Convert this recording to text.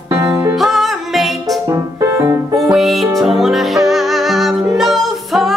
Our mate, we don't wanna have no.